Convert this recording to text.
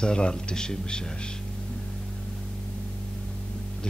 על 96.